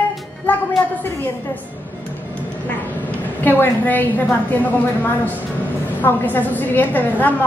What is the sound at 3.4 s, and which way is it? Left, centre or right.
A woman's voice, left.